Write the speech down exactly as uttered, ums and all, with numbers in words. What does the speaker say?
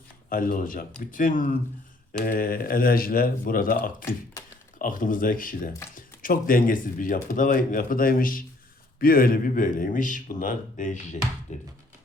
Hallolacak. Bütün e, enerjiler burada aktif. Aklımızdaki kişide. Çok dengesiz bir yapıda, yapıdaymış. Bir öyle bir böyleymiş. Bunlar değişecek dedi.